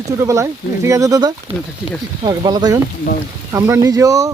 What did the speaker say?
ছোটোবেলায়। ঠিক আছে দাদা, ঠিক আছে, ভালো থাকবেন। আমরা নিজেও।